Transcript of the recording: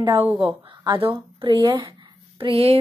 ഉണ്ടാവുകോ? അതോ പ്രിയയും?